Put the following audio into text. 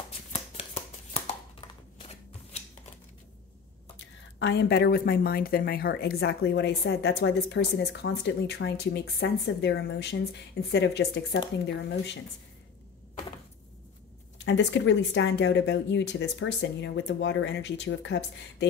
I am better with my mind than my heart. Exactly what I said. That's why this person is constantly trying to make sense of their emotions instead of just accepting their emotions. And this could really stand out about you to this person, you know, with the water energy, Two of Cups. They